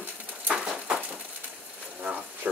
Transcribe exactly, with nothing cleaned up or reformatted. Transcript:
And I'll have to